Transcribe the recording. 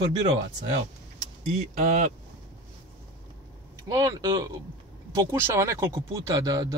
Birovaca, jel? I on pokušava nekoliko puta da